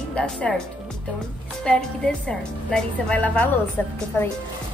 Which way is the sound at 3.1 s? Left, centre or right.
Left.